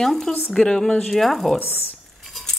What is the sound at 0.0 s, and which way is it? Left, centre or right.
Speech, centre.